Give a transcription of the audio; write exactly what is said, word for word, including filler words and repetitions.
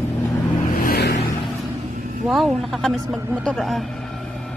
Wow, nakakamiss magmotor ah.